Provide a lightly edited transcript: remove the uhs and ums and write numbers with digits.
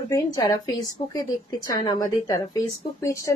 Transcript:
যারা ফেসবুকে দেখতে চান আমাদের, তারা ফেসবুক পেজটা।